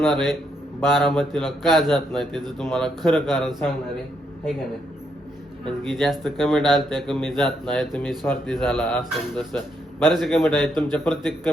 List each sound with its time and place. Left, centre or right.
0.0 s speech: centre
5.6 s speech: centre